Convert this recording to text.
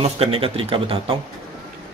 Of करने का तरीका बताता हूँ।